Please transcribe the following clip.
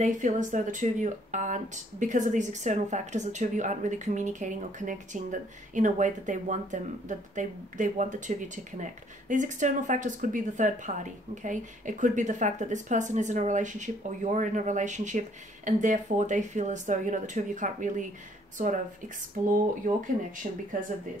They feel as though the two of you aren't, because of these external factors, the two of you aren't really communicating or connecting that in a way that they want them, that they want the two of you to connect. These external factors could be the third party, okay? It could be the fact that this person is in a relationship or you're in a relationship, and therefore they feel as though, you know, the two of you can't really sort of explore your connection because of this.